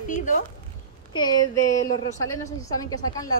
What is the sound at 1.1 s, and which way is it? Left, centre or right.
Speech, centre.